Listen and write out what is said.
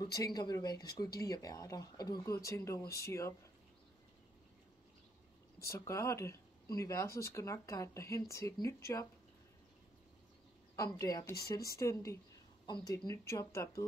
Du tænker, ved du hvad, jeg kan sgu ikke lide at være der, og du har gået og tænkt over at sige op. Så gør det. Universet skal nok guide dig hen til et nyt job. Om det er at blive selvstændig, om det er et nyt job, der er bedre.